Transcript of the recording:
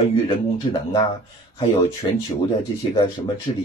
于人工智能啊，还有全球的这些个什么治理。